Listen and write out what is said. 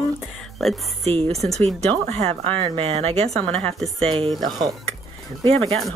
Let's see. Since we don't have Iron Man, I guess I'm going to have to say the Hulk. We haven't gotten